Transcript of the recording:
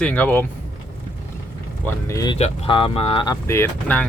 ซิ่งครับผม วันนี้จะพามาอัปเดตนาง